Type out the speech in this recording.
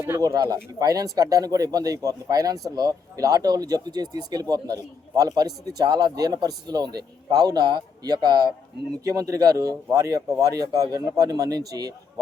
డబ్బులు కూడా రాలా. ఈ ఫైనాన్స్ కట్టడానికి కూడా ఇబ్బంది అయిపోతుంది. ఫైనాన్సర్లో వీళ్ళు ఆటో వాళ్ళు జప్తు చేసి తీసుకెళ్ళిపోతున్నారు. వాళ్ళ పరిస్థితి చాలా దీన పరిస్థితిలో ఉంది. కావున ఈ యొక్క ముఖ్యమంత్రి గారు వారి యొక్క విన్నపాన్ని మన్నించి.